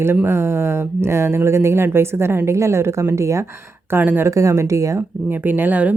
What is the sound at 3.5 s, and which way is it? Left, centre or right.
Speech, right.